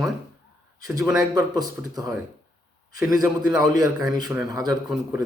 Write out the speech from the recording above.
সে জীবনে একবার প্রস্ফুটিত হয়। সে নিজামুদ্দিন আউলিয়ার কাহিনী শোনেন, হাজার খুন করে।